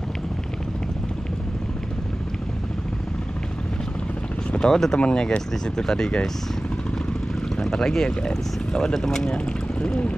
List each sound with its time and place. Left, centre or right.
4.5 s speech: centre
7.6 s speech: centre
9.3 s speech: centre